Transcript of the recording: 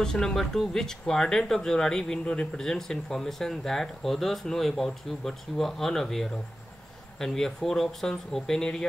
Question number 2, which quadrant of Johari window represents information that others know about you but you are unaware of? And we have four options: open area,